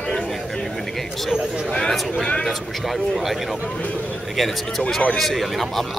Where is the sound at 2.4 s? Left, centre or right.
Centre.